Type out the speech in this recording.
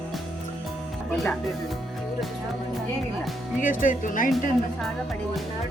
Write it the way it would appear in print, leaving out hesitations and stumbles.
ಇಲ್ಲ, ಏನಿಲ್ಲ. ಈಗ ಎಷ್ಟಾಯ್ತು? 9:10.